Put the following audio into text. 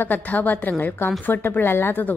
കഥാപാത്രങ്ങൾ കംഫർട്ടബിൾ അല്ലാത്തതുകൊണ്ട്.